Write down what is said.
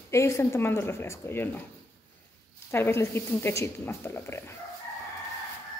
Ellos están tomando refresco, yo no. Tal vez les quite un cachito más para la prueba.